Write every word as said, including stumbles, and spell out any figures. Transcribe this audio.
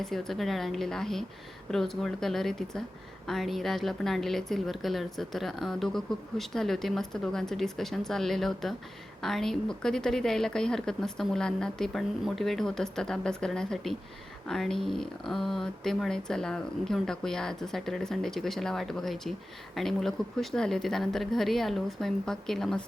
कॅसिओचं घड्याळ आणलेलं आहे. Rose gold colour आहे तिचा आणि राजला पण आणलेलं आहे सिल्वर कलरचं. तर दोघं खूप खुश झाले होते. मस्त दोघांचं डिस्कशन चाललेलं होतं आणि कधीतरी द्यायला काही हरकत नसतं मुलांना, ते पण मोटिवेट होत असतात अभ्यास करण्यासाठी. आणि ते म्हणे चला घेऊन टाकूया आज सॅटर्डे संडेची कशाला वाट बघायची. आणि मुलं खूप खुश झाले होते. त्यानंतर घरी आलो, स्वयंपाक केला मस्त.